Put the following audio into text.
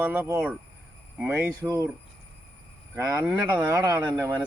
വന്നപ്പോൾ മൈസൂർ കന്നഡ നാടാണ് എന്റെ.